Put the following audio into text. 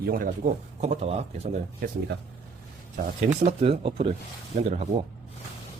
이용을 해가지고 컨버터와 배선을 했습니다. 자, 제니스마트 어플을 연결을 하고.